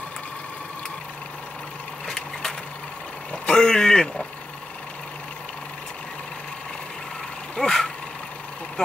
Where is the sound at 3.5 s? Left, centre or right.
Centre.